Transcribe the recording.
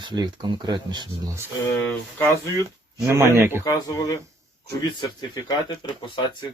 Конфлікт конкретніше, будь ласка. Вказують, що ви не Нема ніяких. показували ковід-сертифікати при посадці.